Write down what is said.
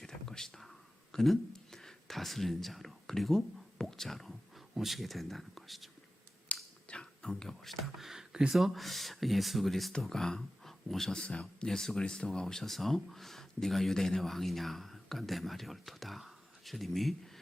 될 것이다. 그는 다스리는 자로 그리고 목자로 오시게 된다는 것이죠. 자, 넘겨봅시다. 그래서 예수 그리스도가 오셨어요. 예수 그리스도가 오셔서 네가 유대인의 왕이냐? 그러니까 내 말이 옳도다. 주님이.